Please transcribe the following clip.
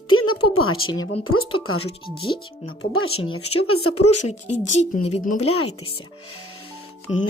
Йти на побачення. Вам просто кажуть: ідіть на побачення. Якщо вас запрошують, ідіть, не відмовляйтеся.